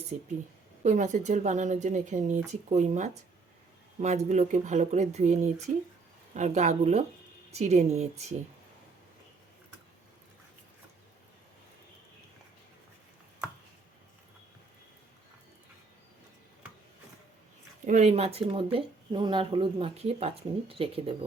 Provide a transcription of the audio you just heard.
Recipe. কই মাছের ঝোল বানানোর জন্য এখানে নিয়েছি কই মাছ। মাছগুলোকে ভালো করে ধুয়ে নিয়েছি আর গাগুলো চিড়ে নিয়েছি। এবার এই মাছের মধ্যে নুন আর হলুদ মাখিয়ে 5 মিনিট রেখে দেব।